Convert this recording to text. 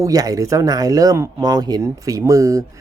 ผู้ใหญ่หรือเจ้านายเริ่มมองเห็นฝีมือ